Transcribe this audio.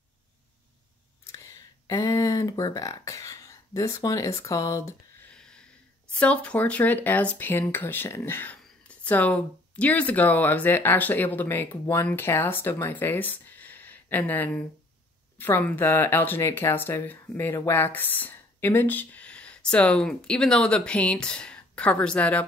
And we're back. This one is called Self-Portrait as Pincushion. So years ago, I was actually able to make one cast of my face, and then from the alginate cast, I made a wax image. So even though the paint covers that up